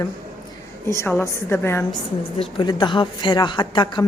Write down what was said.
İnşallah siz de beğenmişsinizdir. Böyle daha ferah, hatta.